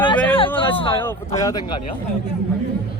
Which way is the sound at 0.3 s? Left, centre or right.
Centre.